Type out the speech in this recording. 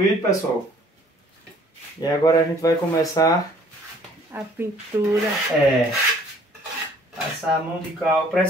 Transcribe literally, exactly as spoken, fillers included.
Pessoal. E agora a gente vai começar a pintura. É. Passar a mão de cal.